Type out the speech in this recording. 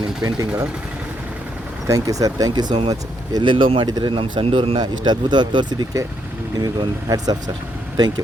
ನಿಮ್ಮ ಪೇಂಟಿಂಗ್ಗಳು. Thank you sir, thank you so much. ಎಲ್ಲೆಲ್ಲೋ ಮಾಡಿದರೆ ನಮ್ಮ ಸಂಡೂರನ್ನ ಇಷ್ಟು ಅದ್ಭುತವಾಗಿ ತೋರಿಸಿದ್ದಕ್ಕೆ ನಿಮಗೊಂದು hats off sir. Thank you.